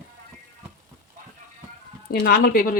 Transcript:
నేను normal paper.